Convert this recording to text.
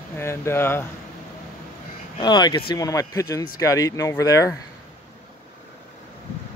And oh, I can see one of my pigeons got eaten over there.